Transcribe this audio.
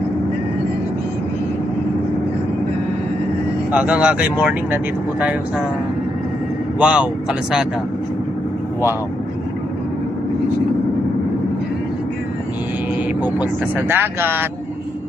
Agang-agay morning, nandito po tayo sa Wow, Kalsada. Wow. Kami pupunta sa dagat.